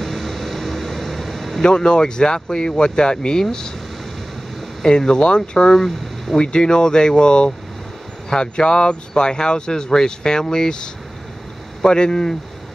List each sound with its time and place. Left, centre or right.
0.0 s vehicle: centre
1.6 s speech: left
4.8 s speech: left